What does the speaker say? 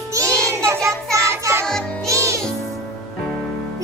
3 दशक 36.